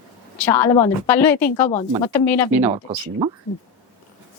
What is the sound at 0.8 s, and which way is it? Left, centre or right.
Speech, centre.